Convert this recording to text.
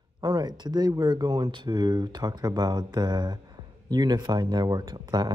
Alright, today we're going to talk about the UniFi network that